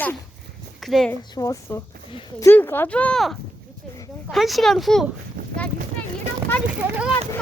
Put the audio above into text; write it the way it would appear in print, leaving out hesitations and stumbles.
그래, 좋았어. 들어가자. 한 시간 후. 야, 601원까지 걸어가지.